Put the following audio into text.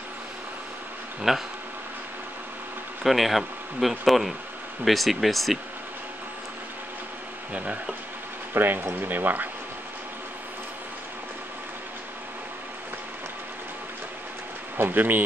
นะ ก็เนี่ยครับเบื้องต้น basic เนี่ยนะ แปรงผมอยู่ไหนวะ ผมจะมี